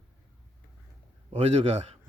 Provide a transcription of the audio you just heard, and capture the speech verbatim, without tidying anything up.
ওই দেখা।